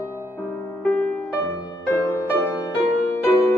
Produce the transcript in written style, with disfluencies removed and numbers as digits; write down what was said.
(no speech)